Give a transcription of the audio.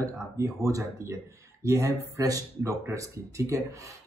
तक आपकी हो जाती है। ये है फ्रेश डॉक्टर्स की, ठीक है।